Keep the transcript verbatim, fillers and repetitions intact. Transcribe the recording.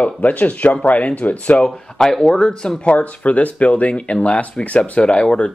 Let's just jump right into it. So I ordered some parts for this building in last week's episode. I ordered